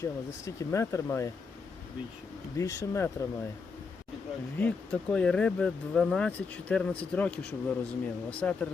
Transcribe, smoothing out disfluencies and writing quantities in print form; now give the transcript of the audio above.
За стільки метр має? Більше. Більше метра має. Вік такої риби 12-14 років, щоб ви розуміли. Осетр.